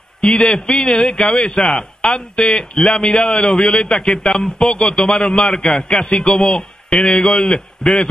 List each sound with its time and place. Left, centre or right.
0.2 s a man's voice: left
2.0 s a man's voice: left
3.9 s a man's voice: centre
5.7 s a sound: centre
5.9 s a man's voice: left